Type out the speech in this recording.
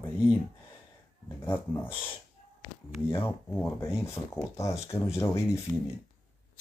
40، نمرة 12، 140 في ال cotage. كانوا جراو غير les femelles.